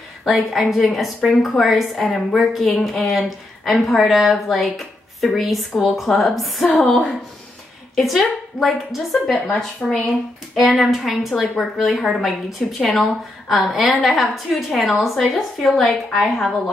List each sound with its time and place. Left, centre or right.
0.2 s a woman's voice: centre